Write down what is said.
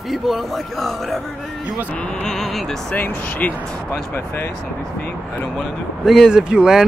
Feeble, and I'm like, oh, whatever. You was the same shit. Punch my face on this thing. I don't want to do. Thing is, if you land